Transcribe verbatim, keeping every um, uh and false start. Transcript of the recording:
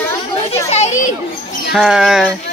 हाय.